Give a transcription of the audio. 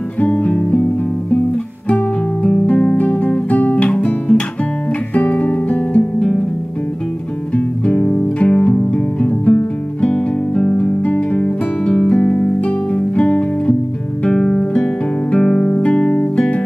(no speech)